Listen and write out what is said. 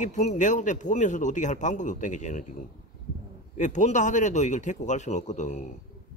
내가 볼 때 보면서도 어떻게 할 방법이 없다는 게 쟤는 지금. 왜 본다 하더라도 이걸 데리고 갈 수는 없거든.